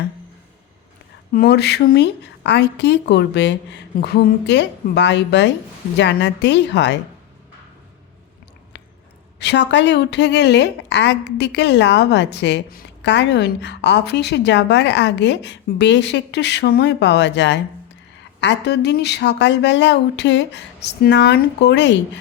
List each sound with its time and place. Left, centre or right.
1.3 s a woman's voice: left
9.4 s a woman's voice: left